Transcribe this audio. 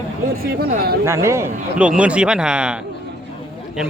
14,500 นั่นนี่ลูก14,500เห็น